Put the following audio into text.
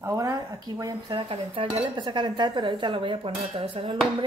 Ahora aquí voy a empezar a calentar. Ya la empecé a calentar, pero ahorita la voy a poner otra vez a la lumbre.